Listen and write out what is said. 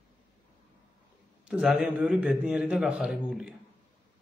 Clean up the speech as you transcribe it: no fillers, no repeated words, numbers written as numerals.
და ძალიან ბევრი ბედნიერი და გახარებულია.